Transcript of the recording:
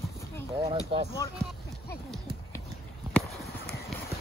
おー、ナイスパス。